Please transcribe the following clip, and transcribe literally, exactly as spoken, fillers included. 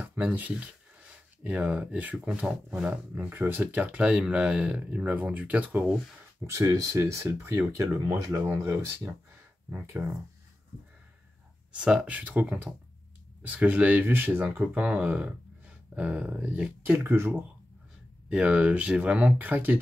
Magnifique. Et, euh, et je suis content, voilà. Donc euh, cette carte-là, il me l'a, il me l'a vendu quatre euros. Donc c'est, c'est, c'est le prix auquel moi je la vendrais aussi, hein. Donc euh, ça, je suis trop content. Parce que je l'avais vu chez un copain euh, euh, il y a quelques jours. Et euh, j'ai vraiment craqué.